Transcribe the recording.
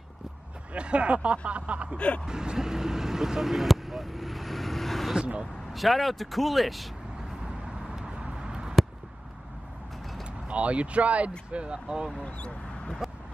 Put something on the butt. That's enough. Shout out to Coolish. Oh, you tried. Almost.